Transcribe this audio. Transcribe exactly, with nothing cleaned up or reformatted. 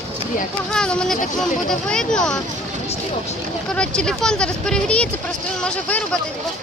Погано мене так вам буде видно. Коротше, телефон зараз перегріється, просто він може вирубатись, бо.